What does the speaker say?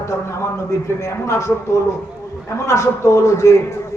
কারণে আমার নবীর প্রেমে এমন আসক্ত হলো, এমন আসক্ত হলো যে